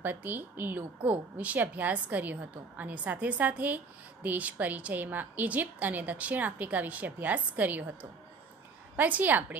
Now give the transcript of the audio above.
પતિ લોકો વિશે અભ્યાસ કર્યો હતો અને સાથે સાથે દેશ પરિચયમાં ઇજિપ્ત અને દક્ષિણ આફ્રિકા વિશે અભ્યાસ કર્યો હતો. પછી આપણે